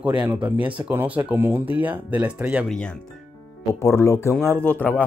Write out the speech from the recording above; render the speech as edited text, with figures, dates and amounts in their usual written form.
Coreano también se conoce como un día de la estrella brillante, por lo que un arduo trabajo.